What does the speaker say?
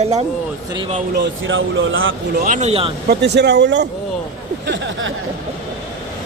Alam? Oh, sariwa ulo, sira ulo, lahak ulo. Ano yan? Pati sira ulo? Oo.